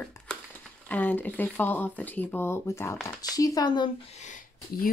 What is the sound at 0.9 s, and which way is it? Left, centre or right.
Speech, left.